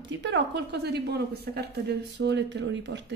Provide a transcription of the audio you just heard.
Però qualcosa di buono questa carta del sole te lo riporta.